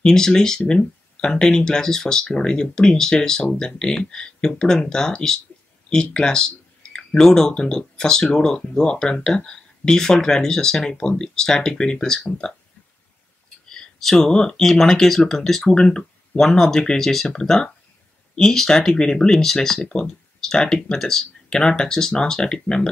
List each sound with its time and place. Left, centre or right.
0.0 s speech: centre
14.1 s speech: centre